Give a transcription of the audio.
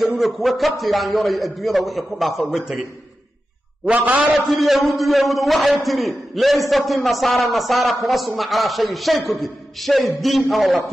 Kuwa ka tiraanyoonaya adduunyada wixii ku dhaafa uga tegey. Wa qaalat ilyahuudu, yahuudu waxay tidhi: laysat inasaara, nasaara kuma sugna, calaa shayin, shay korkii, shay diin ahoo la.